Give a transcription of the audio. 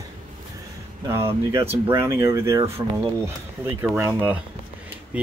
You got some browning over there from a little leak around the